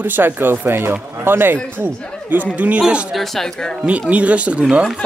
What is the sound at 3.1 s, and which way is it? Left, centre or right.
Speech, centre.